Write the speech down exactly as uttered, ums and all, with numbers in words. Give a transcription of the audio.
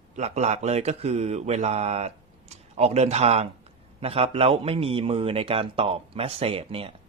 หลักๆเลยก็คือเวลา ออกเดินทาง นะครับ แล้วไม่มีมือในการตอบ message เนี่ย